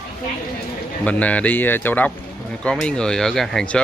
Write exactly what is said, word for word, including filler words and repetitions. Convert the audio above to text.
Mình đi Châu Đốc, có mấy người ở hàng xóm.